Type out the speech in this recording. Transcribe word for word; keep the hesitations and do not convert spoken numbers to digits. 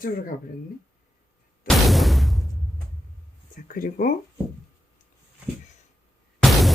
쪽으로 가버렸네. 또. 자, 그리고.